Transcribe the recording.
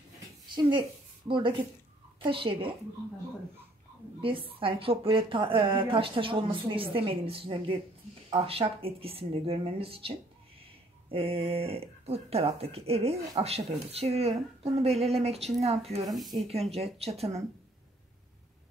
Şimdi buradaki taş evi biz hani çok böyle taş taş olmasını istemediğimiz için hem de ahşap etkisini de görmemiz için bu taraftaki evi ahşap eve çeviriyorum. Bunu belirlemek için ne yapıyorum? İlk önce çatının